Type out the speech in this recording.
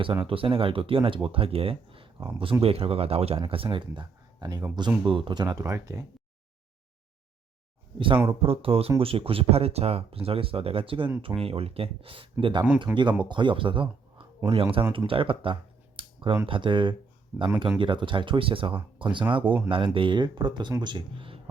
에서는 또 세네갈도 뛰어나지 못하기에 무승부의 결과가 나오지 않을까 생각이 든다. 나는 이건 무승부 도전하도록 할게. 이상으로 프로토 승부식 98회차 분석했어. 내가 찍은 종이 올릴게. 근데 남은 경기가 뭐 거의 없어서 오늘 영상은 좀 짧았다. 그럼 다들 남은 경기라도 잘 초이스해서 건승하고 나는 내일 프로토 승부식.